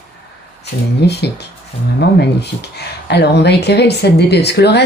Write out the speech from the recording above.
C'est magnifique, c'est vraiment magnifique. Alors, on va éclairer le 7 d'épée, parce que le reste,